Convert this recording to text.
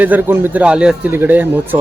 जर कोण मित्र आले असतील इकडे महोत्सव.